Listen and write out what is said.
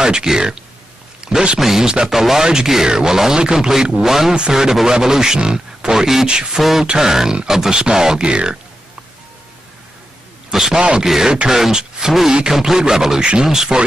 Large gear. This means that the large gear will only complete 1/3 of a revolution for each full turn of the small gear. The small gear turns 3 complete revolutions for